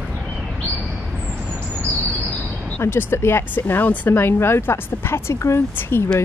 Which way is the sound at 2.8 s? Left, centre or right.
Left.